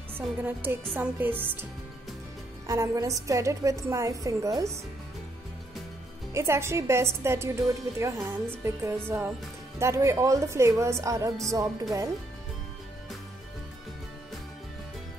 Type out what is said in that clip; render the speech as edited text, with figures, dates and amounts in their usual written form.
So I'm going to take some paste and I'm going to spread it with my fingers. It's actually best that you do it with your hands because that way all the flavors are absorbed well.